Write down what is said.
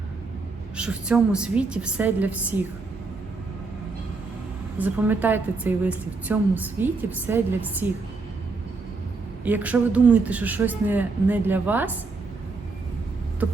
Що в цьому світі все для всіх. Запам'ятайте цей вислів: в цьому світі все для всіх. І якщо ви думаєте, що щось не для вас, то